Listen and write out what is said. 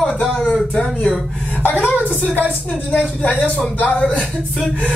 Oh, damn you. I cannot wait to see you guys in the next video. And yes, from that, see.